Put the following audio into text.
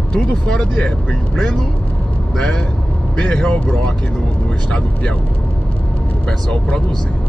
Tudo fora de época, em pleno, né, Berrelbró aqui no estado do Piauí. O pessoal produzindo.